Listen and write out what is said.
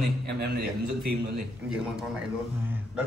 Em để em dựng phim luôn gì? Em dựng bằng con này luôn.